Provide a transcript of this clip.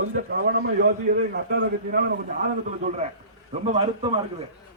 கொஞ்சம் கவனமா யோசிக்கிறது. எங்க அக்கா தங்கச்சினால நான் கொஞ்சம் ஆதங்கத்துல சொல்றேன், ரொம்ப வருத்தமா இருக்குது.